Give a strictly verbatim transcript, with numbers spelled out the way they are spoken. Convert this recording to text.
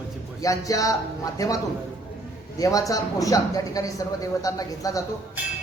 यांच्या माध्यमातून देवाचा पोशाख त्या ठिकाणी सर्व देवतांना घेतला जातो.